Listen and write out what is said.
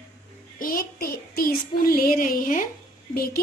1 teaspoon ले रहे हैं बेकिंग।